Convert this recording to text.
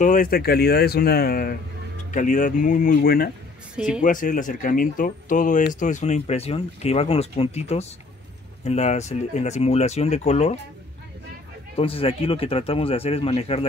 Toda esta calidad es una calidad muy muy buena. Sí. Si puede hacer el acercamiento, todo esto es una impresión que va con los puntitos en la simulación de color. Entonces aquí lo que tratamos de hacer es manejar la